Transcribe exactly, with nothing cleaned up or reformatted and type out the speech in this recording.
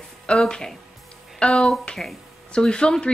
Okay. Okay. So we filmed three.